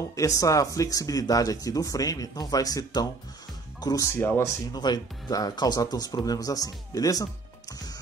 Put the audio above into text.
Essa flexibilidade aqui do frame não vai ser tão crucial assim, não vai causar tantos problemas assim, beleza?